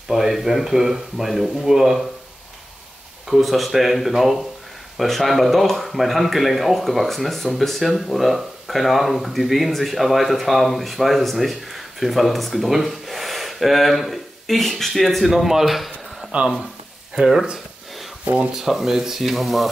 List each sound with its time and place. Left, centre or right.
0.1 s speech: centre
3.3 s speech: centre
18.2 s speech: right
18.5 s speech: centre